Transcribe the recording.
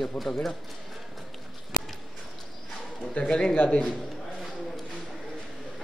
Photo કર્યો કરીને ગાંધીજી.